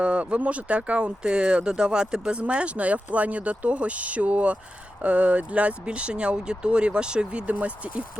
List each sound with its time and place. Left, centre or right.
0.0 s speech: right